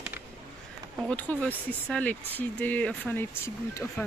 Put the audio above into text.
On retrouve aussi ça, les petits goûts, enfin.